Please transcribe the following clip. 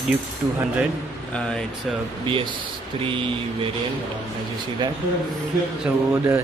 Duke 200. It's a BS3 variant, as you see that. So the